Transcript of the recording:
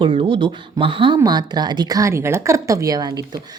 ಕೊಳ್ಳುವುದು ಮಹಾಮಾತ್ರ ಅಧಿಕಾರಿಗಳ ಕರ್ತವ್ಯವಾಗಿತ್ತು.